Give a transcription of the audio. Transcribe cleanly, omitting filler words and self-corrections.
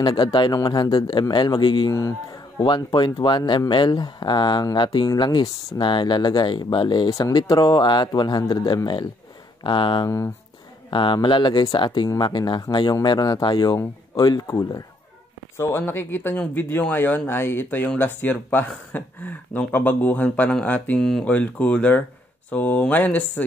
Nag-add tayo ng 100 ml, magiging 1.1 ml ang ating langis na ilalagay. Bale, 1 litro at 100 ml ang malalagay sa ating makina ngayong meron na tayong oil cooler. So, ang nakikita nyong video ngayon ay ito yung last year pa, nung kabaguhan pa ng ating oil cooler. So, ngayon is